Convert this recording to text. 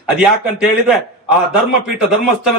ಅದ್ ಯಾಕಂತ ಹೇಳಿದ್ರೆ ಆ ಧರ್ಮಪೀಠ ಧರ್ಮಸ್ಥಳ.